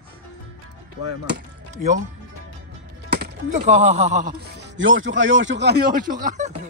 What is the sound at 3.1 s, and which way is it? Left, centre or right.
Speech, right.